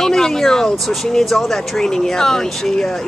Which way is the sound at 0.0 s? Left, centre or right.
Centre.